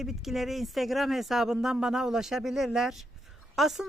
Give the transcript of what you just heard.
Bitkileri Instagram hesabından bana ulaşabilirler. Aslında